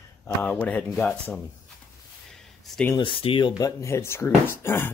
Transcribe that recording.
Went ahead and got some stainless steel button head screws.